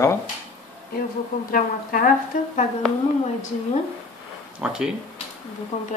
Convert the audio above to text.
Eu vou comprar uma carta, pagando uma moedinha. Ok. Vou comprar.